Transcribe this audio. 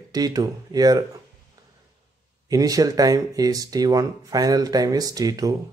T2. Here initial time is T1, final time is T2.